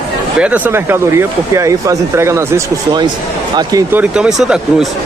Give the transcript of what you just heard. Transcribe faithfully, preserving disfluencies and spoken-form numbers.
Pede essa mercadoria porque aí faz entrega nas excursões aqui em Toritama e Santa Cruz.